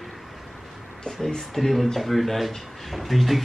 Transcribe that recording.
Essa é estrela de verdade. A gente tem que